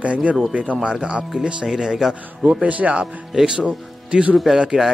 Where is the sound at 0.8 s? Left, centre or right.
Right.